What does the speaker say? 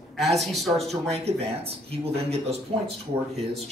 As he starts to rank advance, he will then get those points toward his